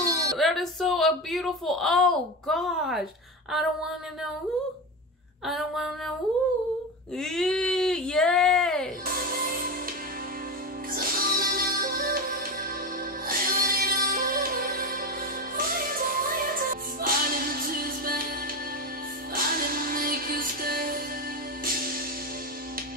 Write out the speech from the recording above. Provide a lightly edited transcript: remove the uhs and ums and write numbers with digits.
That is so a beautiful, oh gosh. I don't want to know. I don't want to know. Ooh, yes. Fighting the tears back, fighting to make you stay.